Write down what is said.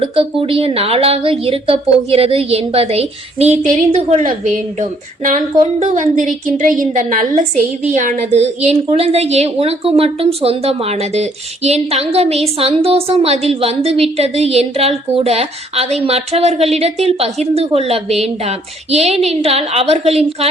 கொடுக்கக்கூடிய நாளாக இருக்க போகிறது என்பதை நீ தெரிந்து கொள்ள வேண்டும். நான் கொண்டு வந்திருக்கின்ற இந்த நல்ல செய்தியானது என் குழந்தையே உனக்கு மட்டும் சொந்தமானது. என் தங்கமே, சந்தோஷம் அதில் வந்துவிட்டது என்றால் கூட அதை மற்றவர்களிடத்தில் பகிர்ந்து கொள்ள வேண்டாம். ஏனென்றால் அவர்களின்